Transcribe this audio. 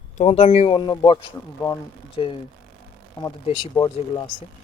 তখন তো আমি অন্য বট বন যে আমাদের দেশি বট যেগুলো আছে।